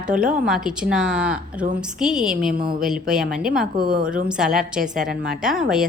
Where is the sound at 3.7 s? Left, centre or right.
Right.